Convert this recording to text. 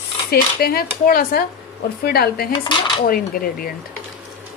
सेकते हैं थोड़ा सा और फिर डालते हैं इसमें और इंग्रेडिएंट।